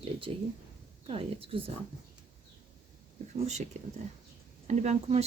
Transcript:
Geleceği gayet güzel. Bakın bu şekilde. Hani ben kumaş